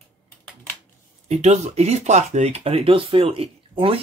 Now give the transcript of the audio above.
It is plastic, and it does feel, unless